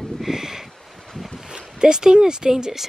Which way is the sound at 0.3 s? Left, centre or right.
Centre.